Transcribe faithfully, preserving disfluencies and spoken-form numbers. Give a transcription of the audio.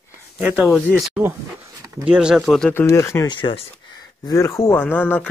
Это вот здесь держат вот эту верхнюю часть. Вверху она наклеена.